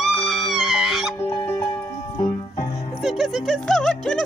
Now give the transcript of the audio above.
Zik, zik, zak.